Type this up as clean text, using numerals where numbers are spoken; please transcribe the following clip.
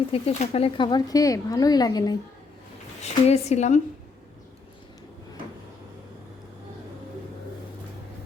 থেকে সকালে খাবার খেয়ে ভালোই লাগে নাই, শুয়েছিলাম।